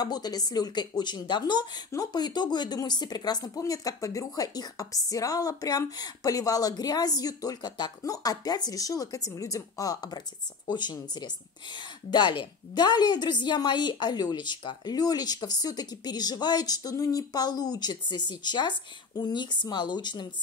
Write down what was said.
Работали с Лёлькой очень давно, но по итогу, я думаю, все прекрасно помнят, как Поберуха их обсирала прям, поливала грязью, только так. Но опять решила к этим людям обратиться. Очень интересно. Далее, друзья мои, а Лёлечка. Лёлечка все-таки переживает, что ну не получится сейчас у них с молочным